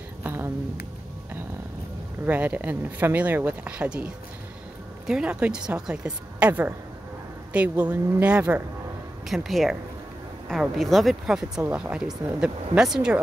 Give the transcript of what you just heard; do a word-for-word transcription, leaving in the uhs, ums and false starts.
um, uh, read and familiar with hadith, they're not going to talk like this ever. They will never compare our beloved Prophet sallallahu alaihi wasallam, the messenger.